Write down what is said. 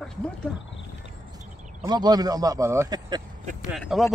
That's mad, that. I'm not blaming it on that, by the way. I'm not.